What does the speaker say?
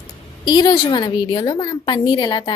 ఈరోజు మన వీడియోలో మనం పన్నీర్ ఎలా